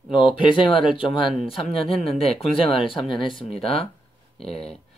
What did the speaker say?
배 생활을 좀 한 3년 했는데 군 생활 3년 했습니다. 예.